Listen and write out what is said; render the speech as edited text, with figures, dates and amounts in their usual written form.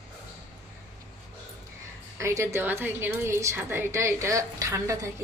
আর এটা দেওয়া থাকে কেন, এই সাদা এটা ঠান্ডা থাকে।